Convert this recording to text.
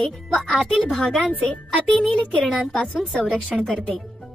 व आतील भागांचे अतिनील किरणांपासून संरक्षण करते.